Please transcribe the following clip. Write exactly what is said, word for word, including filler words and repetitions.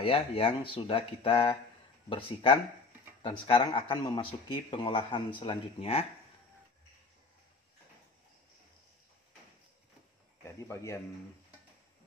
Ya, yang sudah kita bersihkan dan sekarang akan memasuki pengolahan selanjutnya. Jadi bagian